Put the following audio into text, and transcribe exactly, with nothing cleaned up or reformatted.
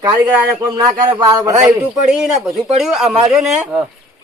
કારીગર આને કોમ ના કરે પણ હવે ઈટું પડી ને બધું પડ્યું અમારે ને. હા.